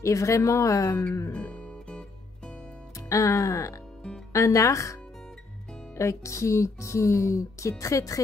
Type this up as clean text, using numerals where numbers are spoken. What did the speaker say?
est vraiment un art qui est très très